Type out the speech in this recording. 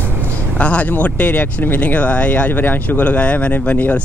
आज मोटे रिएक्शन मिलेंगे भाई। आज प्रियांशु को लगाया है मैंने बनी और।